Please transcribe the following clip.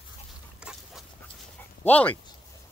Wally.